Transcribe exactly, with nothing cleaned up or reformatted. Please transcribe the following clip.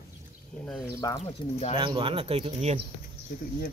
Cây này bám ở trên núi đá. Đang đoán là cây tự nhiên. Cây tự nhiên.